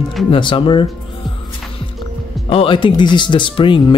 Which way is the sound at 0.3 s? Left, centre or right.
Left.